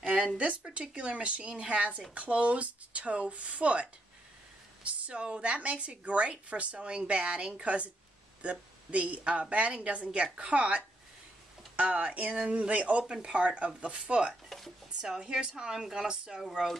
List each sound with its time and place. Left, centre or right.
0.7 s speech: right
5.0 s speech: right
14.5 s a sound: centre
15.0 s speech: centre